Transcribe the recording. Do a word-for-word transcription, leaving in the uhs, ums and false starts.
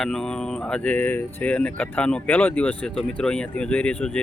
આજે છે અને કથાનો પહેલો દિવસ છે. તો મિત્રો, અહીંયા તમે જોઈ રહ્યા છો જે.